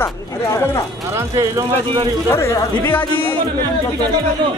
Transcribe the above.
अरे आराम से हिलो मत उधर ही। अरे दीपिका जी।